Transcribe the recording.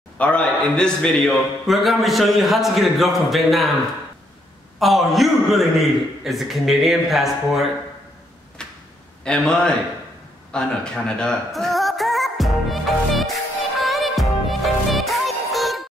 Alright, in this video, we're gonna be showing you how to get a girl from Vietnam. All you really need is a Canadian passport. Em ơi, anh ở Canada.